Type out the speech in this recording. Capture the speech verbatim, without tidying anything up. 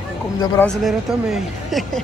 Comida brasileira também.